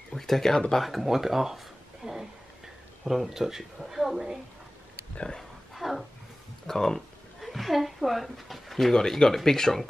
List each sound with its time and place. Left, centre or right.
0.1 s speech: centre
0.7 s a woman's voice: centre
2.0 s a sound: centre
3.1 s a woman's voice: centre
5.1 s speech: left
5.8 s a sound: centre
6.7 s speech: centre
7.3 s a sound: centre
8.9 s speech: centre